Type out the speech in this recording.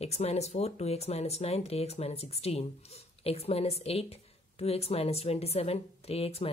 X minus 4, 2x minus 9, 3x minus 16, x minus 8, 2x minus 27, 3x.